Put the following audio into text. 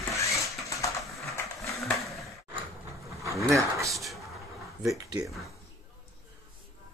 Next victim.